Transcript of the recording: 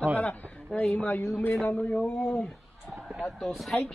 から、今有名なのよ。あと最近。